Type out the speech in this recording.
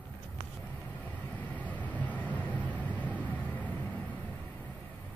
(no speech)